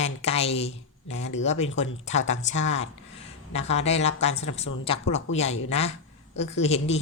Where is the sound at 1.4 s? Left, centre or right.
Centre.